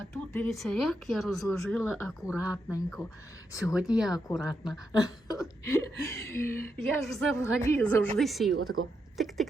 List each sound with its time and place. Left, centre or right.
0.1 s speech: centre
4.9 s speech: centre
8.5 s a woman's voice: right
9.1 s speech: centre